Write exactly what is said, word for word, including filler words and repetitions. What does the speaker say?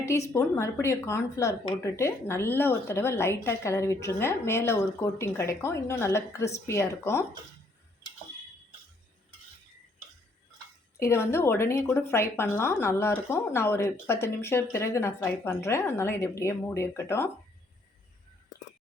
Teaspoon மறுபடியும் cornflour போட்டுட்டு நல்லா ஒரு தடவை லைட்டாக கிளறி விட்டுருங்க. மேலே ஒரு கோட்டிங் கிடைக்கும், இன்னும் நல்லா கிறிஸ்பியாக இருக்கும். இதை வந்து உடனே கூட ஃப்ரை பண்ணலாம், நல்லாயிருக்கும். நான் ஒரு பத்து நிமிஷம் பிறகு நான் ஃப்ரை பண்ணுறேன். அதனால் இது எப்படியே மூடி இருக்கட்டும்.